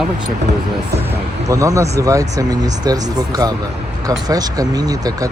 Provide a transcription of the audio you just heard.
Чи як воно називається кава? Воно називається Міністерство кави. Кафешка міні така.